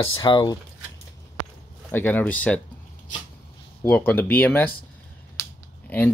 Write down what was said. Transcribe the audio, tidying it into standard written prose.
That's how I gonna reset. Work on the BMS. And